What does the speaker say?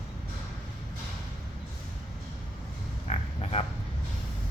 นะครับ